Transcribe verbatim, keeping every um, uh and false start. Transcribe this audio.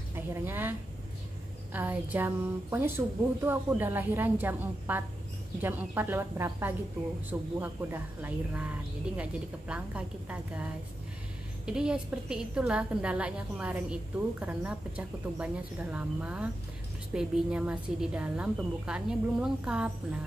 Akhirnya uh, jam pokoknya subuh tuh aku udah lahiran, jam empat, jam empat lewat berapa gitu subuh aku udah lahiran. Jadi nggak jadi ke Palangka kita guys. Jadi ya seperti itulah kendalanya kemarin itu, karena pecah ketubannya sudah lama, terus babynya masih di dalam, pembukaannya belum lengkap. Nah.